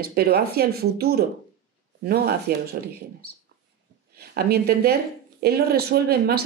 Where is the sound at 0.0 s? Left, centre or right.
Right.